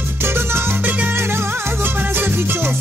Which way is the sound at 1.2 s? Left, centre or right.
Right.